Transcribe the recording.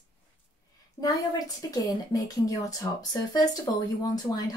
Now you're ready to begin making your top. So first of all, you want to wind